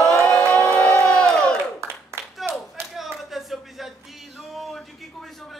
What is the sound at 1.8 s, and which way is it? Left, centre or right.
Clapping, right.